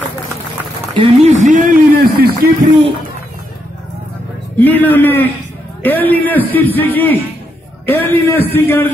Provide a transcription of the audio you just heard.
Εμείς οι Έλληνες της Κύπρου μείναμε Έλληνες στην ψυχή, Έλληνες στην καρδιά.